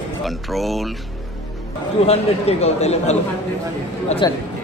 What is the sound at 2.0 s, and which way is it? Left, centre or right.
Speech, left.